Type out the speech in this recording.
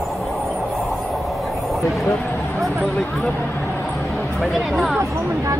เลยครับ ไปไหนต่อเหมือนกัน